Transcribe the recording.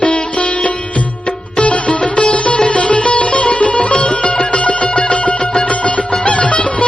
(no speech)